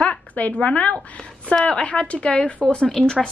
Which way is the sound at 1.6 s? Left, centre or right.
Left.